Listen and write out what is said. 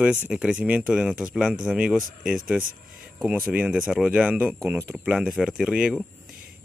Es el crecimiento de nuestras plantas, amigos. Esto es cómo se vienen desarrollando con nuestro plan de fertirriego.